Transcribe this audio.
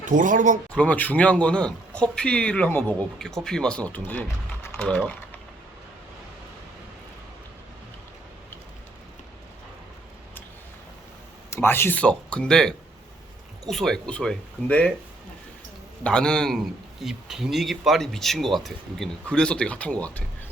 돌하르방. 그러면 중요한 거는 커피를 한번 먹어볼게. 커피 맛은 어떤지 봐봐요. 맛있어. 근데 고소해, 고소해. 근데 나는 이 분위기 빨이 미친 것 같아, 여기는. 그래서 되게 핫한 것 같아.